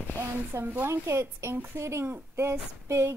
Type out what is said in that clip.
And some blankets, including this big